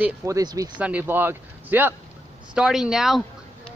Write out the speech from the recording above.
It for this week's Sunday vlog. So yep, starting now.